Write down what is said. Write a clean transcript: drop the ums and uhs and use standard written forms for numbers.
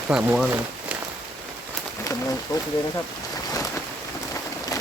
ฟ้ามัวเลย กำลังตกเลยนะครับ